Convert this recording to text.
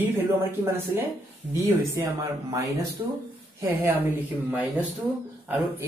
ভেলু আমাৰ কিমান আছিলে? বি হৈছে আমাৰ -2, সেয়েহে আমি লিখিম -2 আৰু।